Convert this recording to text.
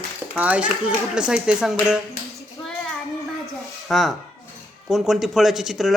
हा आयुष्य, तुझं कुठलं साहित्य आहे सांग बरं. फळ आणि भाज्या. हां, कोणकोणती फळाचे चित्र?